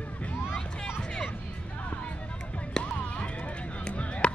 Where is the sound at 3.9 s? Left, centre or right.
Left.